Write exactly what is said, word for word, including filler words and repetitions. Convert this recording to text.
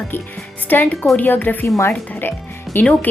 Stunt choreography ಮಾಡಿದ್ದಾರೆ. ಇನ್ನು.